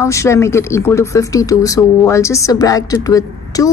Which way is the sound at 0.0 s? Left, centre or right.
Centre.